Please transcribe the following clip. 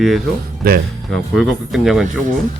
비해서 네. 골격근량은 조금.